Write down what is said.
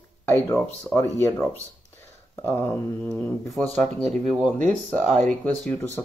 Eye drops or ear drops. Before starting a review on this, I request you to